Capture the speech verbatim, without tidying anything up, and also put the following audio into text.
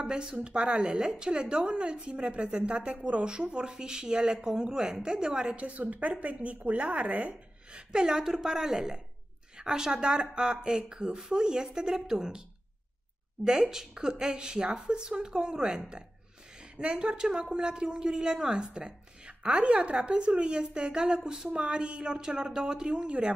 B sunt paralele, cele două înălțimi reprezentate cu roșu vor fi și ele congruente, deoarece sunt perpendiculare pe laturi paralele. Așadar, A E C F este dreptunghi. Deci, C E și A F sunt congruente. Ne întoarcem acum la triunghiurile noastre. Aria trapezului este egală cu suma ariilor celor două triunghiuri.